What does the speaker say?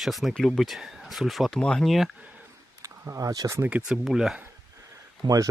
Часник любить сульфат магнія, а часник і цибуля майже.